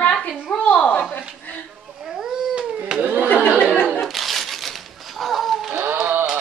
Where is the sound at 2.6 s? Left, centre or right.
Right.